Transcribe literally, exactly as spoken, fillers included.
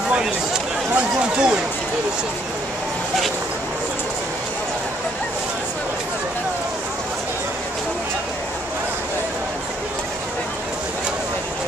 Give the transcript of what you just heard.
One, one, two.